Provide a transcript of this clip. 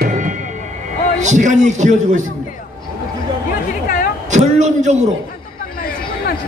시간이 길어지고 있습니다. 이거 드릴까요? 결론적으로. 단톡방만 10분만.